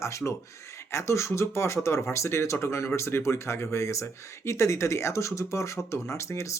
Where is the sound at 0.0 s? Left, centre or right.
Left.